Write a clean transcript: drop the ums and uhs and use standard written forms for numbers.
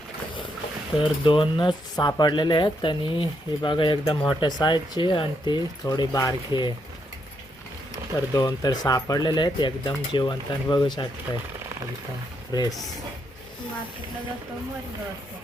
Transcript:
तर दोनच सापडलेले आहेत आणि ही बघा, एकदम मोठ्या साईजची आणि ती थोडी बारकी आहे. तर दोन तर सापडलेले आहेत एकदम जिवंत आणि बघू शकताय, एकदम फ्रेश. मार्केटला जातो मर.